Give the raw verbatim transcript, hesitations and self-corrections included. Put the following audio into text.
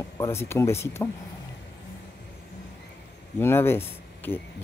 Ahora sí que un besito. Y una vez que